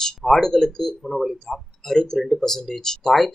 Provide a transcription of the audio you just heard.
ஆடுகளுக்கு உணவளித்தா 62%, தாய்.